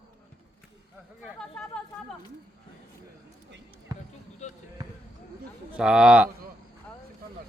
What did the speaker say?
4.